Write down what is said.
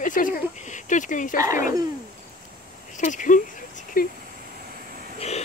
Start screaming. Start screaming. Start screaming. Start screaming. Start screaming.